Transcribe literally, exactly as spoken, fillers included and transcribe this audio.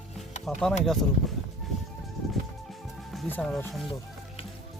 পাতা নাই গাছের উপরে, বিছানাটা সুন্দর।